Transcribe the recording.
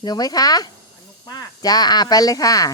หนุกไหมคะ สนุกมาก จ้าไปเลยค่ะ